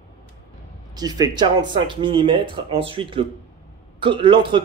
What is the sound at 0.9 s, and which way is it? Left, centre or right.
A man's voice, centre.